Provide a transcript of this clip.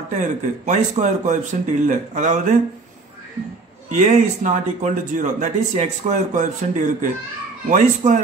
மட்டும் இருக்கு, Y square coefficient இல்லை. அதாவது a is not equal to 0, that is x square coefficient இருக்கு. Y square.